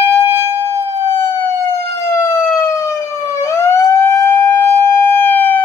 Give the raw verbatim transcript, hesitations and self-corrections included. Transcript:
(no speech)